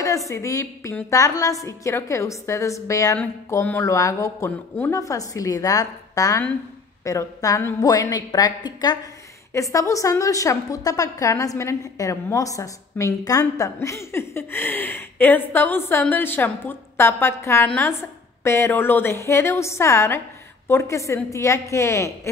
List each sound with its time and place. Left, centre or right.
0.3 s a woman's voice: left
9.5 s a woman's voice: left
13.7 s a woman's voice: left